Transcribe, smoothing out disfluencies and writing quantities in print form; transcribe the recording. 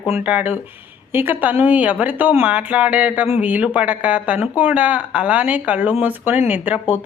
పడుకుంటాడు. ఇక తను ఎవరితో మాట్లాడటం వీలు పడక తను కూడా అలానే కళ్ళు మూసుకొని నిద్రపోతూ.